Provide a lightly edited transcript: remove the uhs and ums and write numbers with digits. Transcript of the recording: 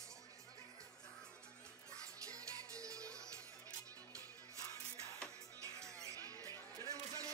Queremos.